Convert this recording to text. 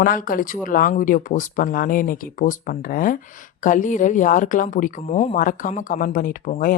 நாள் கழித்து ஒரு long video post பண்ணலான்னு இன்றைக்கி போஸ்ட் பண்ணுறேன். கல்லீரல் யாருக்கெல்லாம் பிடிக்குமோ மறக்காமல் கமெண்ட் பண்ணிட்டு போங்க.